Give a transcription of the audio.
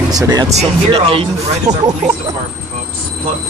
So they had something to And here off to aim the right is our police department, folks.